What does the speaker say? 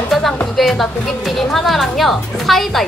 짜장 2개에다 고기튀김 하나랑요, 사이다.